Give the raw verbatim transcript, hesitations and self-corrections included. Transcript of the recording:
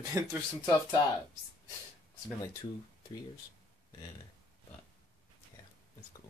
Been through some tough times. It's been like two, three years. Yeah, but yeah, it's cool.